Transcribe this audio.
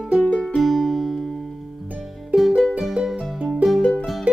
(no speech)